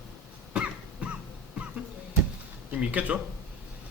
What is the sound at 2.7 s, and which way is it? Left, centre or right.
Speech, centre.